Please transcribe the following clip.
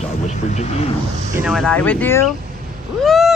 I whispered to Eve. You know what I would do? Woo!